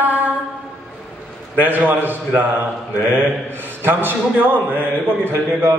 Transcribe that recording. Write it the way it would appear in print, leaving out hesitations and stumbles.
네, 수고 많으셨습니다. 네. 잠시 후면 앨범이 발매가